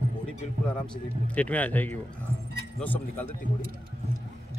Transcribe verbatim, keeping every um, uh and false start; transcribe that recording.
घोड़ी बिल्कुल आराम से हिट में। हिट में आ जाएगी वो। हाँ, दो सब निकाल देती घोड़ी।